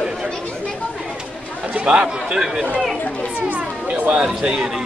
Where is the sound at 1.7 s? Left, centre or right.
Right.